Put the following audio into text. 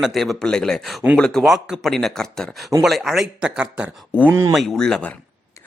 தேவ பிள்ளைகளே, உங்களுக்கு வாக்கு பண்ணின கர்த்தர், உங்களை அழைத்த கர்த்தர் உண்மை உள்ளவர்.